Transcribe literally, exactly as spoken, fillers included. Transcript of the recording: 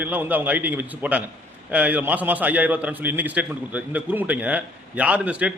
வந்து அவங்க ஐடி இங்கே வச்சு போட்டாங்க. இதில் மாசம் மாசம் ஐயாயிரம் ரூபா தரேன்னு சொல்லி இன்னைக்கு ஸ்டேட்மெண்ட் கொடுத்தாரு. இந்த குறுமுட்டைங்க யார் இந்த ஸ்டேட்?